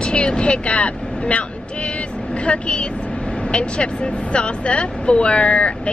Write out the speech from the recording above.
To pick up Mountain Dews, cookies, and chips and salsa for